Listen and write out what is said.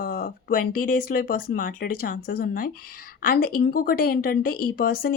20 డేస్లో ఈ పర్సన్ మాట్లాడే ఛాన్సెస్ ఉన్నాయి. అండ్ ఇంకొకటి ఏంటంటే ఈ పర్సన్